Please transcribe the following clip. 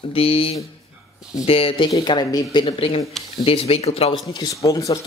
De tekening kan hij mee binnenbrengen. Deze winkel trouwens niet gesponsord.